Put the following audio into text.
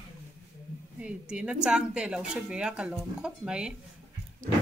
Hei tihna chang te lo hre ve a ka lawm khawp mai.